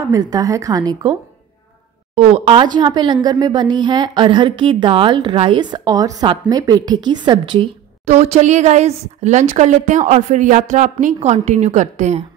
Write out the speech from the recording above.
मिलता है खाने को। तो आज यहाँ पे लंगर में बनी है अरहर की दाल, राइस और साथ में पेठे की सब्जी। तो चलिए गाइज लंच कर लेते हैं और फिर यात्रा अपनी कंटिन्यू करते हैं।